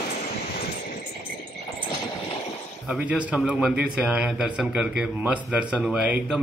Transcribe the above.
अभी जस्ट हम लोग मंदिर से आए हैं दर्शन करके, मस्त दर्शन हुआ है, एकदम।